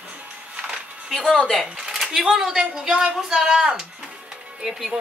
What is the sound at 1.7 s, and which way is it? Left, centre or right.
Speech, centre.